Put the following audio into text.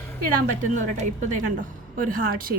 ഇടാൻ പറ്റുന്ന ഒരു ടൈപ്പ്. ഇതേ കണ്ടോ, ഒരു ഹാർട്ട് ഷേപ്പ്.